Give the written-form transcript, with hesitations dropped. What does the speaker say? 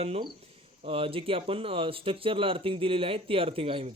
मित्रांनो, जे की आपण स्ट्रक्चरला अर्थिंग दिलेली आहे ती अर्थिंग आहे.